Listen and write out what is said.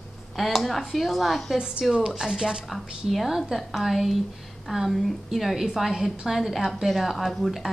And then I feel like there's still a gap up here that I, you know, if I had planned it out better, I would